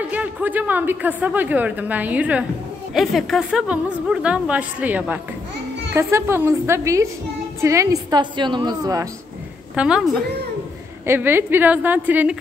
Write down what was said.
Gel, kocaman bir kasaba gördüm ben, yürü. Efe, kasabamız buradan başlıyor bak. Kasabamızda bir tren istasyonumuz var. Tamam mı? Evet, birazdan treni